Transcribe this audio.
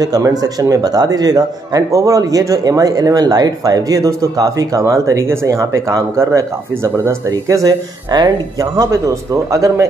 Comment section में बता दीजिएगा। एंड ओवरऑल ये जो Mi 11 Lite 5G है दोस्तों काफ़ी कमाल तरीके से यहाँ पे काम कर रहा है, काफ़ी ज़बरदस्त तरीके से। एंड यहाँ पे दोस्तों अगर मैं